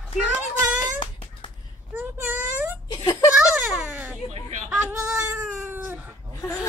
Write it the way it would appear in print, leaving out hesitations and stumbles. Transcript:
Oh my god.